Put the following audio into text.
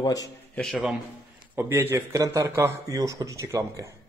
Jeszcze Wam objedzie wkrętarka i uszkodzicie klamkę.